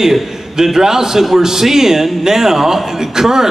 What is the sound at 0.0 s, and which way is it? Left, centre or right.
A man's voice, centre.